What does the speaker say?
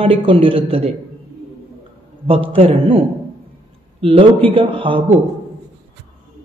ಮಾಡಿಕೊಂಡಿರುತ್ತದೆ. ಭಕ್ತರನ್ನು ಲೌಕಿಕ ಹಾಗೂ.